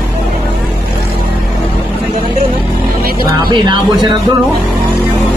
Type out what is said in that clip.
Grabe, naabol siya ng drone, oh.